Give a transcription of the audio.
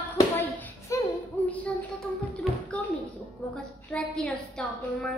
Poi se mi sono stato un po' trucco, mi trucco questo pettino sto.